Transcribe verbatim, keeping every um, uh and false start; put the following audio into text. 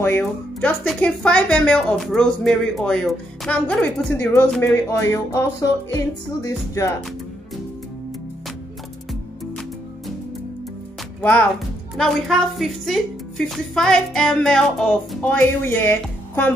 Oil, just taking five milliliters of rosemary oil. Now I'm going to be putting the rosemary oil also into this jar. Wow. Now we have fifty, fifty-five milliliters of oil here.